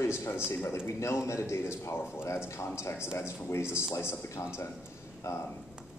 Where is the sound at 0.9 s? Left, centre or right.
Left.